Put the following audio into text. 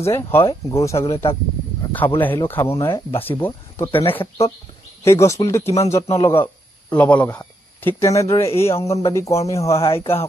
যে হয় গৰু ছাগলীয়ে তাক খাবলৈ আহিলেও খাব নোৱাৰে, বাচিব। তো তেনে ক্ষেত্ৰত সেই গছপুলিটো কিমান যত্ন ল'ব লগা হয়। ঠিক তেনেদৰে এই অংগনবাদী কৰ্মী সহায়িকা।